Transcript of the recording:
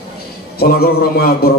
শলাগৰ শৰাই মই আগবঢ়াব।